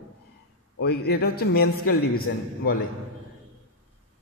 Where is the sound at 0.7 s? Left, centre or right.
Left.